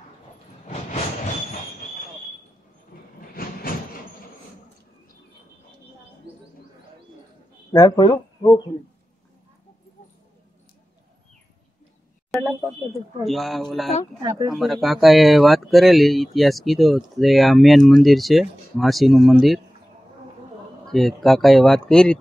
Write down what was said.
જો આ ઓલા અમારા કાકાએ વાત કરેલી, ઇતિહાસ કીધો, તે આ મેન મંદિર છે, માસીનું મંદિર, જે કાકાએ વાત કરી.